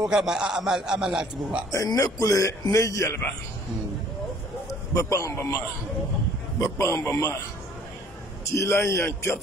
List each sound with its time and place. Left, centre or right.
0.0 s a man's voice: centre
1.7 s a man's voice: left
4.6 s a man's voice: left
6.6 s a man's voice: left
8.5 s a man's voice: left